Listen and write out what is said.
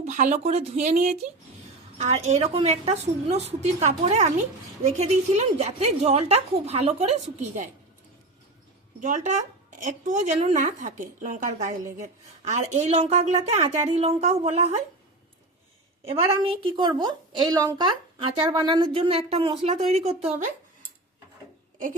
ভালো করে ধুয়ে নিয়েছি। আর এরকম একটা শুকনো সুতির কাপড়ে আমি রেখে দিয়েছিলাম যাতে জলটা খুব ভালো করে শুকিয়ে যায়, জলটা একটুও যেন না থাকে লঙ্কার গায়ে লেগে। আর এই লঙ্কাগুলোকে আচারি লঙ্কাও বলা হয়। এবার আমি কি করব, এই লঙ্কার আচার বানানোর জন্য একটা মশলা তৈরি করতে হবে।